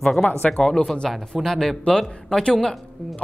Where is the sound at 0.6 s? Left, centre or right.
Centre.